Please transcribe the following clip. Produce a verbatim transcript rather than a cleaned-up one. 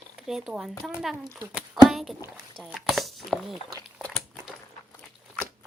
그래도 완성작은 보고 꺼야겠죠, 역시.